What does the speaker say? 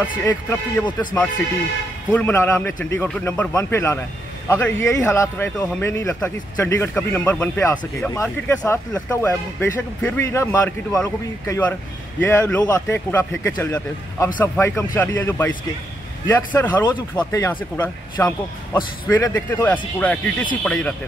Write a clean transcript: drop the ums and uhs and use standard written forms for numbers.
एक तरफ ये बोलते हैं स्मार्ट सिटी फुल बनाना, हमने चंडीगढ़ को नंबर 1 पे लाना है। अगर यही हालात रहे तो हमें नहीं लगता कि चंडीगढ़ कभी नंबर 1 पे आ सकेगा। मार्केट के साथ लगता हुआ है बेशक, फिर भी ना मार्केट वालों को भी कई बार ये लोग आते हैं कूड़ा फेंक के चले जाते हैं। अब सफाई कर्मचारी है जो 22 के, ये अक्सर हर रोज़ उठवाते हैं यहाँ से कूड़ा शाम को, और सवेरे देखते तो ऐसी कूड़ा है, TTC पड़े ही रहते हैं।